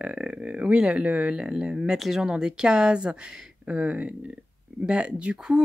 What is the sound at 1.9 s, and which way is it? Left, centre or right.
Speech, centre.